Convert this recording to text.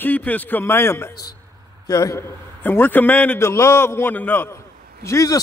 Keep his commandments. Okay? And we're commanded to love one another. Jesus